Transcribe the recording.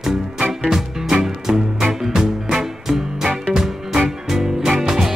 (no speech)